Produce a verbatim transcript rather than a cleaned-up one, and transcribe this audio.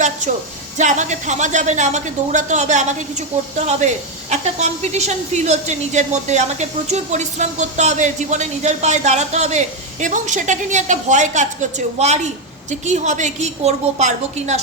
দৌড়াচ্ছ যে আমাকে থামা যাবে না, আমাকে দৌড়াতে হবে, আমাকে কিছু করতে হবে। একটা কম্পিটিশন ফিল হচ্ছে নিজের মধ্যে, আমাকে প্রচুর পরিশ্রম করতে হবে, জীবনে নিজের পায়ে দাঁড়াতে হবে এবং সেটাকে নিয়ে একটা ভয় কাজ করছে, ওয়ারি যে কি হবে, কি করব, পারবো কি না।